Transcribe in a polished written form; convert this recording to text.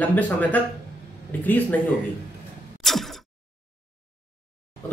लंबे समय तक डिक्रीज नहीं होगी।